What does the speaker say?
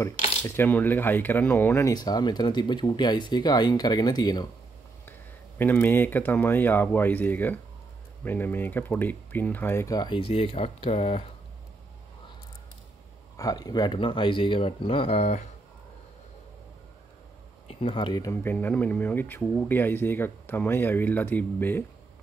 STR module එක හයි කරන්න ඕන නිසා මෙතන තිබ්බ චූටි IC එක අයින් කරගෙන තියෙනවා. මෙන්න මේක තමයි ආපු IC එක. මෙන්න මේක පොඩි පින් 6ක IC එකක්. හරි, වැටුණා, IC එක වැටුණා. ඉන්න හරියටම පෙන්නන්න. මෙන්න මේ වගේ චූටි IC එකක් තමයි ඇවිල්ලා තිබ්බේ.